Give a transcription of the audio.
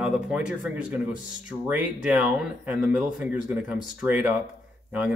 Now the pointer finger is going to go straight down and the middle finger is going to come straight up. Now I'm